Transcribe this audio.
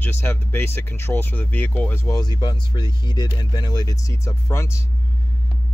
Just have the basic controls for the vehicle as well as the buttons for the heated and ventilated seats up front.